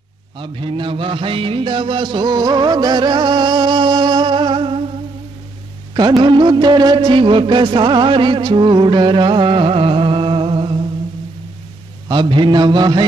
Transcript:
అభినవ హైందవ సోదరా, కనులు తెరచి ఒకసారి చూడరా. అభినవ.